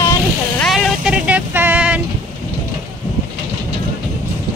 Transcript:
Selalu terdepan.